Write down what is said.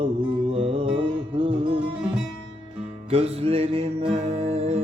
Allah'ım. Gözlerime.